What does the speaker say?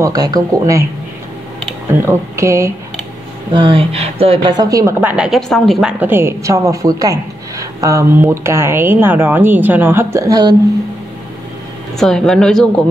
Của cái công cụ này. Ok. Rồi và sau khi mà các bạn đã ghép xong thì các bạn có thể cho vào phối cảnh một cái nào đó nhìn cho nó hấp dẫn hơn. Rồi, và nội dung của